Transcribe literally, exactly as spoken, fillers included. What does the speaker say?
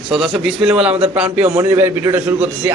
So দর্শক, বিসমিল্লাহ বলে আমাদের প্রাণপ্রিয় মনির ভাইয়ের ভিডিওটা শুরু করতেছি।